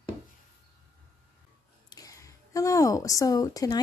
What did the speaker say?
Hello, so tonight